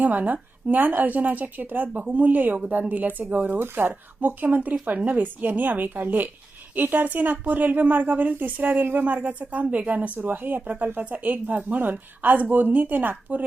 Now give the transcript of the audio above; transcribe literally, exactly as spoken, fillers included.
माध्यमानं ज्ञान अर्जनाच्या क्षेत्रात बहुमूल्य योगदान दिल्याचे गौरवोद्गार मुख्यमंत्री फडणवीस यांनी यावेळी काढले. इटारसी नागपूर रेल्वे मार्गावरील तिसऱ्या रेल्वे मार्गाचं काम वेगानं सुरू आहे. या प्रकल्पाचा एक भाग म्हणून आज गोधनी ते नागपूर.